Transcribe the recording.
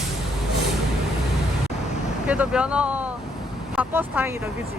그래도 면허 바꿔서 다행이다, 그지?